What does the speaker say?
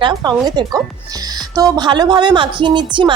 সঙ্গে থেকো। তো ভালোভাবে মাখিয়ে নিচ্ছি।